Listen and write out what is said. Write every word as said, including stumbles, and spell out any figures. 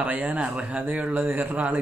പറയാൻ അർഹതയുള്ള വേറൊരാൾ.